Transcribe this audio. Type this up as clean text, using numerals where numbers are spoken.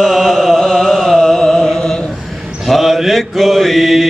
हर कोई।